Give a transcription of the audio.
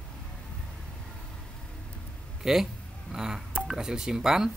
Oke, nah berhasil simpan.